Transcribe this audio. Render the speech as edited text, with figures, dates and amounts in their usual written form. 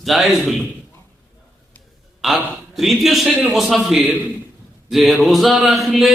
জায়েজ হইল। আর তৃতীয় শ্রেণীর মুসাফির যে রোজা রাখলে